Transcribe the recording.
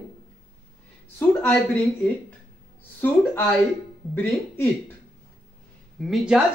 Should I bring it? Should I bring it? मिजाज।